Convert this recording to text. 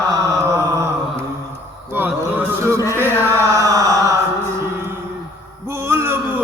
আমি কত সুখে আছি। বুলবুল।